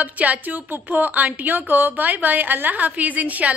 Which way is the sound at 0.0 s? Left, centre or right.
Right.